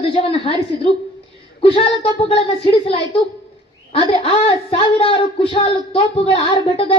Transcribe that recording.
ಧ್ವಜವನ್ನು ಹಾರಿಸಿದ್ರು. ಕುಶಾಲ ತೋಪುಗಳನ್ನು ಸಿಡಿಸಲಾಯಿತು. ಆದ್ರೆ ಆ ಸಾವಿರಾರು ಕುಶಾಲ ತೋಪುಗಳ ಆರ್ಭಟದ